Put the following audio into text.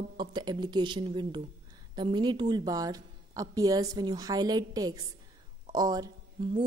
Of the application window. The mini toolbar appears when you highlight text or move.